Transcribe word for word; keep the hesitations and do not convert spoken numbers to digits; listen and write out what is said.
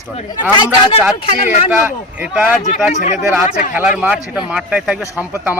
আমরা চাচ্ছি এটা এটা যেটা ছেলেদের আছে খেলার মাঠ, সেটা মাঠটাই থাকবে, সম্পদ।